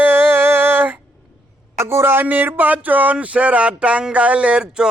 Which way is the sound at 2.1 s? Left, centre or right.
Right.